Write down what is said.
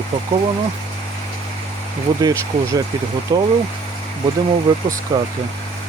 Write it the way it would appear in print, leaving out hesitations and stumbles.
Упаковано. Водичку вже підготовив, будемо випускати.